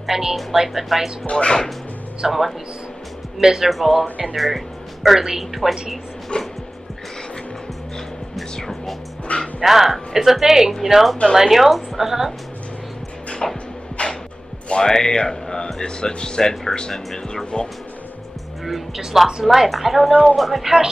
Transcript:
Any life advice for someone who's miserable in their early 20s? Miserable. Yeah, it's a thing, you know, millennials. Uh-huh. Why is such sad person miserable? Just lost in life. I don't know what my passion.